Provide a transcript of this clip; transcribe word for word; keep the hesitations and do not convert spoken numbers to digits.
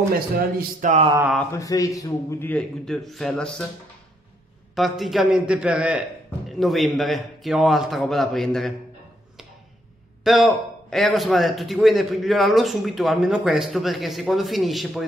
Ho messo la lista preferiti su Good, Goodfellas praticamente per novembre, che ho altra roba da prendere. Però Eros mi ha detto: ti conviene migliorarlo subito, almeno questo, perché se quando finisce poi.